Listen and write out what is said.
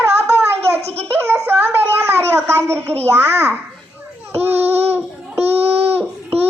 ரோப்பை வாங்கி வச்சுக்கிட்டு இன்னும் சோம்பேறியா மாதிரி உட்காந்துருக்கிறியா? Tea tea tea.